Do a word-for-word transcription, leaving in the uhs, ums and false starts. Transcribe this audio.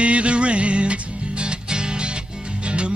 The rent.